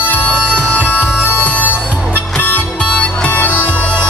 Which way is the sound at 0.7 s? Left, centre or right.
Left.